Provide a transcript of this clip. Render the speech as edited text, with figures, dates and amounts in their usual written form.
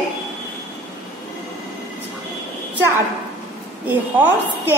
Charge. A horse.